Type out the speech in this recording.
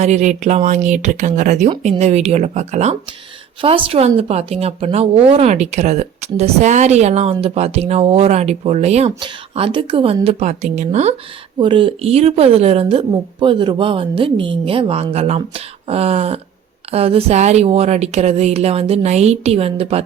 மாதிரி ரேட்லாம் வாங்கிட்டு இருக்கங்கிறதையும் இந்த வீடியோவில் பார்க்கலாம். ஃபர்ஸ்ட் வந்து பார்த்திங்க அப்படின்னா ஓரம் அடிக்கிறது. இந்த சேரீயெல்லாம் வந்து பார்த்திங்கன்னா ஓரம் அடிப்போம் இல்லையா, அதுக்கு வந்து பார்த்திங்கன்னா ஒரு 20லேருந்து 30 ரூபா வந்து நீங்கள் வாங்கலாம். அதாவது சேரீ ஓரம் அடிக்கிறது, இல்லை வந்து நைட்டி வந்து.